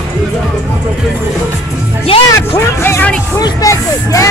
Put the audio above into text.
Yeah, Arnie, cruise backwards. Yeah.